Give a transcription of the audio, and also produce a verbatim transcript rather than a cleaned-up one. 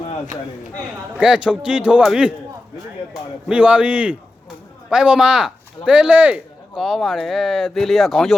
ကဲချုပ်ကြီးထိုးပါပြီမိသွားပြီပိုက်ပေါ်မှာသေးလေးကောင်းပါတယ်သေးလေးကခေါင်းကျော်။